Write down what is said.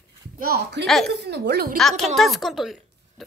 야, 그래픽스는 원래 우리 거잖아. 켄타스 컨트롤.